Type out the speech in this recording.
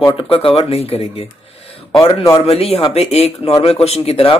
Bottom का cover नहीं करेंगे। और नॉर्मली यहाँ पे एक नॉर्मल क्वेश्चन की तरह।